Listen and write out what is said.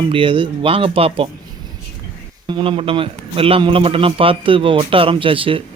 முடியாது. வாங்க பார்ப்போம். மூலமட்டம் எல்லாம் மூலமட்டம்னா பார்த்து இப்போ ஒட்ட ஆரம்பிச்சாச்சு.